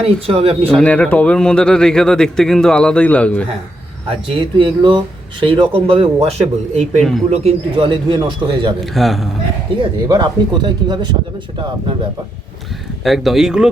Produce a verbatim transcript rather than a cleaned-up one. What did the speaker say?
ইচ্ছে হবে আপনি মানে একটা টবের মধ্যে একটা রেখে দাও, দেখতে কিন্তু আলাদাই লাগবে। হ্যাঁ, আর যেহেতু এগুলো সেই রকমভাবে ওয়াশেবল, এই পেন্টগুলো কিন্তু জলে ধুয়ে নষ্ট হয়ে যাবে না। হ্যাঁ হ্যাঁ ঠিক আছে, এবার আপনি কোথায় কিভাবে সাজাবেন সেটা আপনার ব্যাপার। একদম, এইগুলো।